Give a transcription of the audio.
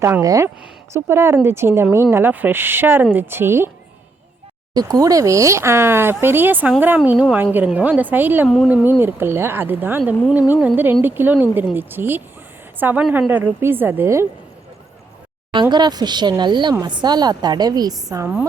தாங்க. சூப்பராக இருந்துச்சு இந்த மீன், நல்லா ஃப்ரெஷ்ஷாக இருந்துச்சு. இது கூடவே பெரிய சங்கரா மீனும் வாங்கியிருந்தோம். அந்த சைடில் 3 மீன் இருக்குல்ல, அதுதான். அந்த 3 மீன் வந்து 2 கிலோ நின்றுருந்துச்சு. 700 ருபீஸ் அது. சங்கரா ஃபிஷ்ஷை நல்ல மசாலா தடவி செம்ம.